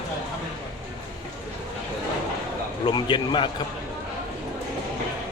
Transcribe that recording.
ลมเย็นมากครับ